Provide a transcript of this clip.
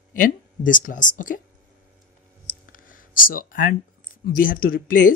in this class. Okay, so and we have to replace.